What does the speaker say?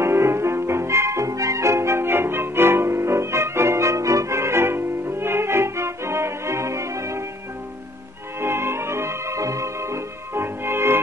(no speech)